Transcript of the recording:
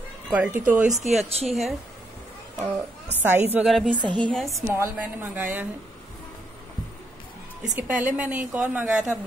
Quality तो इसकी अच्छी है और साइज़ वगैरह भी सही है। स्मॉल मैंने मंगाया है। इसके पहले मैंने एक और मंगाया था।